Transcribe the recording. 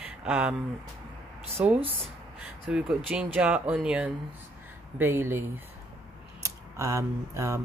Sauce. So we've got ginger, onions, bay leaf,